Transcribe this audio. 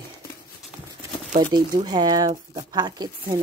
But they do have the pockets and